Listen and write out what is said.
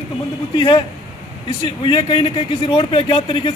मंदबुद्धि है, इसी ये कहीं ना कहीं किसी रोड पे अज्ञात तरीके।